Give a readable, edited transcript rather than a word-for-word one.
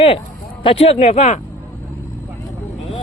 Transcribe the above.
ถ้าเชือกเหน็บอ่ะ